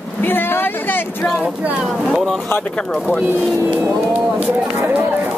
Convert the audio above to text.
He's like, oh, you guys drown, drown. Hold on, hide the camera real quick.